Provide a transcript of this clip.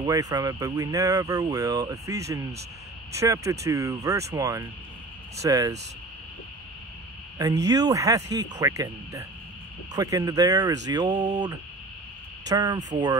Away from it, but we never will. Ephesians chapter 2, verse 1 says, "And you hath he quickened." Quickened there is the old term for